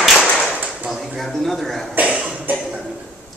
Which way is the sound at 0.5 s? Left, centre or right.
Right.